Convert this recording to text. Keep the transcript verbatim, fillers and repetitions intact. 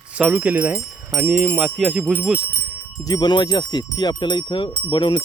चालू केलेलं आहे आणि माती अशी भुसभुस जी बनवायची असते ती आपल्याला इथं बनवणं.